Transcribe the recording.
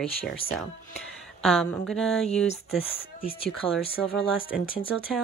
Sheer. So I'm gonna use these two colors, Silverlust and Tinseltown.